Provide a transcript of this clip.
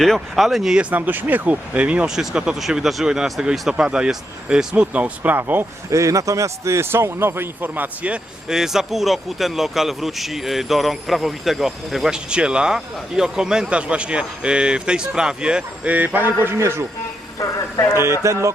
Dzieją, ale nie jest nam do śmiechu. Mimo wszystko to, co się wydarzyło 11 listopada, jest smutną sprawą. Natomiast są nowe informacje. Za pół roku ten lokal wróci do rąk prawowitego właściciela i o komentarz właśnie w tej sprawie. Panie Włodzimierzu, ten lokal